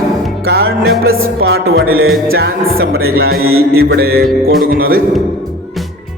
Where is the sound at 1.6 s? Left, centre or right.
Right.